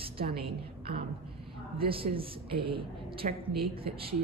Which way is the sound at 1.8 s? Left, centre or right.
Right.